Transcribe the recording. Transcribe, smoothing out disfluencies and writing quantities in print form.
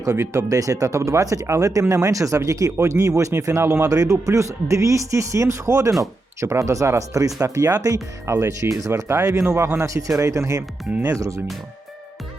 Від топ-10 та топ-20, але тим не менше завдяки 1/8 фіналу Мадриду плюс 207 сходинок. Щоправда, зараз 305-й, але чи звертає він увагу на всі ці рейтинги, не зрозуміло.